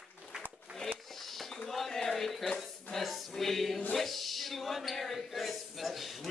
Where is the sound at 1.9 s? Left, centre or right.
Centre.